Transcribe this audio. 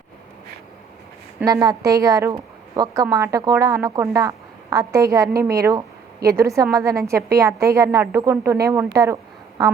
నన్ను అత్తయ్య గారు ఒక్క మాట కూడా అనకుండా అత్తయ్య గారిని మీరు ఎదురు సమాధానం చెప్పి అత్తయ్య గారిని అడ్డుకుంటూనే ఉంటారు.